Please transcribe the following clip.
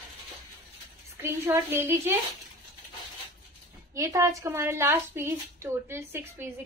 Screenshot ले लीजिए। ये था आज का हमारा last piece, total 6 piece.